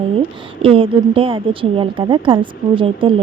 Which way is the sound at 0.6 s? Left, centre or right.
Right.